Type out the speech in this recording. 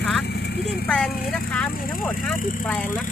คะที่ดินแปลงนี้นะคะมีทั้งหมด 50 แปลงนะคะ